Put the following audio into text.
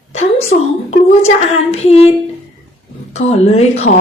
ทั้งสองกลัวจะอ่านผิด ก็เลยขอ